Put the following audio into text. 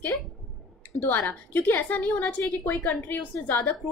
के द्वारा, क्योंकि ऐसा नहीं होना चाहिए कि कोई कंट्री उसने ज़्यादा क्रूड।